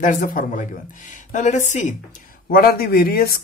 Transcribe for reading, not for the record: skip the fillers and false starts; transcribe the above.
That's the formula given. Now let us see what are the various